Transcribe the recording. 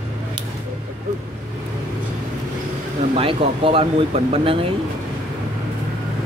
បាយក៏បានមួយប៉ុណ្ណឹងឯង។